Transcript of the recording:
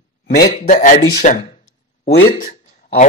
Make the addition with our